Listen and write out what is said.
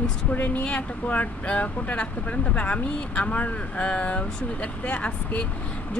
Mixed করে নিয়ে একটা কোটা রাখতে পারেন। তবে আমি আমার সুবিধার্থে আজকে।